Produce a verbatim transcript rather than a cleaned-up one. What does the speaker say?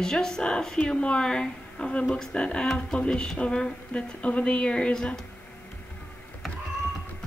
Just a few more of the books that I have published over the, over the years.